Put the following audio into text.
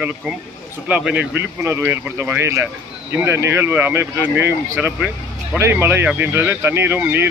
மக்களுக்கும் சுற்றுலா பயணிகள் விழிப்புணர்வு ஏற்படுத்தும் வகையில் இந்த நிகழ்வு அமைப்பட்டது மிகவும் சிறப்பு. கொடைமலை அப்படின்றது தண்ணீரும் நீர்.